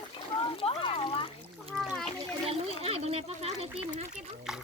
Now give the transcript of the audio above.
อย่าลุยอ้ายบางแน่ปลาขาวใส่ตีนหาเก็บเอา